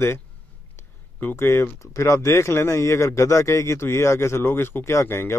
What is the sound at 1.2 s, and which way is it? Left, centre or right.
Speech, left.